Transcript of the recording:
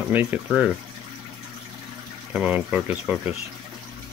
Make it through. Come on, focus, focus.